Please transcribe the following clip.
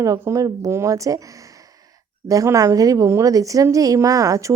রকমের বোম আছে। দেখো না, আমি খালি বোমগুলো দেখছিলাম যে এমা।